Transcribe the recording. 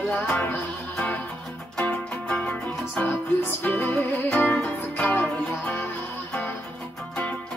Love. We can stop this feeling. That's the color of love.